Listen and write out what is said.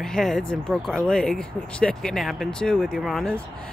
Heads and broke our leg, which that can happen too with your runners.